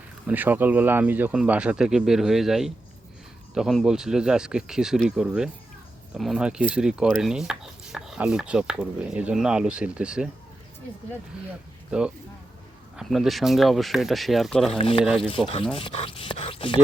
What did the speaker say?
মানে সকালবেলা আমি যখন বাসা থেকে বের হয়ে যাই তখন বলছিল যে আজকে খিচুড়ি করবে, তো মনে হয় খিচুড়ি করেনি, আলুর চপ করবে, এজন্য আলু ছিলতেছে। তো আপনাদের সঙ্গে অবশ্য এটা শেয়ার করা হয়নি এর আগে কখনো।